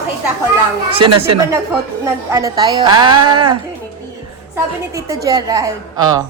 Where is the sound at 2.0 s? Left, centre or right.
Centre.